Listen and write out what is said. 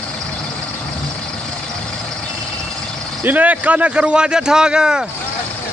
इन्हें एक काना करवा दे ठाक।